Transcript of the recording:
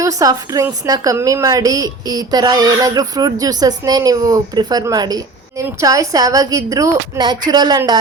Soft ಡ್ರಿಂಕ್ಸ್ನ ಕಮ್ಮಿ ಮಾಡಿ, ಈ ಥರ ಏನಾದರೂ ಫ್ರೂಟ್ ಜ್ಯೂಸಸ್ನೇ ನೀವು ಪ್ರಿಫರ್ ಮಾಡಿ. ನಿಮ್ಮ ಚಾಯ್ಸ್ ಯಾವಾಗಿದ್ರೂ ನ್ಯಾಚುರಲ್ ಆ್ಯಂಡ್.